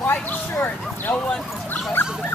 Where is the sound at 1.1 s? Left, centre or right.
Left.